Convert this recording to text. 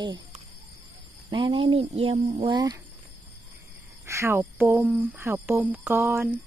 Naaiv ninh yiem wuov hauh bom, hauh bom gorn.